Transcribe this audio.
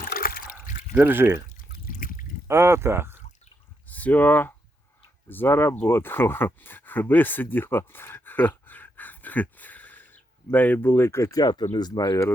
Держи. А так. Все. Заработала. Висиділа. В неї були котята, не знаю.